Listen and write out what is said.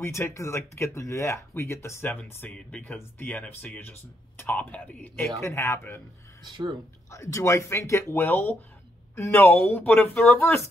We take the, like, get the yeah, we get the 7th seed because the NFC is just top heavy. It can happen. It's true. Do I think it will? No, but if the reverse